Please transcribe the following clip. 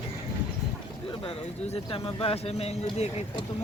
ওই জুসেরটা আমার বাসায় ম্যাঙ্গো দিয়ে খাই, কত।